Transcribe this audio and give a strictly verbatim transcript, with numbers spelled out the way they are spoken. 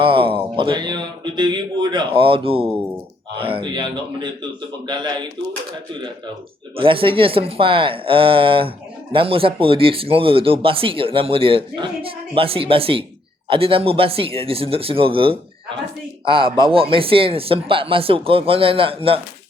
Ha, pada Bukannya dua tiga ribu dah. Aduh. Ha, itu yang anggap benda tu terbengkalai itu, satu dah tahu. Lepas Rasanya sempat uh, nama siapa di Sengora tu, Basik ke nama dia. Basik Basik. Ada nama Basik di Sengora. Ah, bawa mesin sempat masuk konon-konon nak nak.